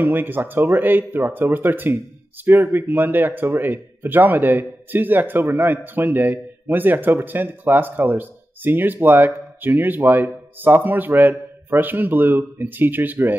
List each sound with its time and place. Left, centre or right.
0.0 s speech: right